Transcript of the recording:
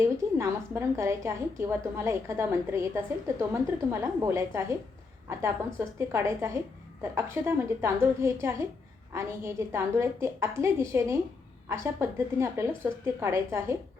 देवीचे नामस्मरण करायचे आहे किंवा तुम्हाला एखादा मंत्र येत असेल तर तो मंत्र तुम्हाला बोलायचा आहे. आता आपण स्वस्तिक काढायचं आहे. तर अक्षता म्हणजे तांदूळ घ्यायचे आहेत आणि हे जे तांदूळ आहेत ते आतल्या दिशेने अशा पद्धतीने आपल्याला स्वस्तिक काढायचं आहे.